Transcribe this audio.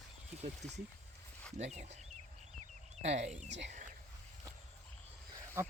কি করতেছি দেখেন, এই যে।